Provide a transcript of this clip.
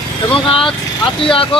এবং আজ 8ই আগস্ট।